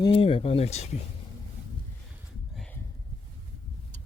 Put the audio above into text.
외바늘집이.